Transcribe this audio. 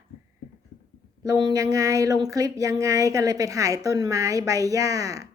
ลงยังไงลงคลิปยังไงก็เลยไปถ่ายต้นไม้ใบหญ้า